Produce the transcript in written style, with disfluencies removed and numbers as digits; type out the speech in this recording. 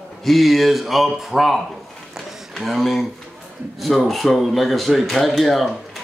He is a problem. You know what I mean? So like I say, Pacquiao.